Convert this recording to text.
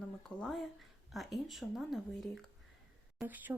На Миколая, а іншу на Новий рік. Якщо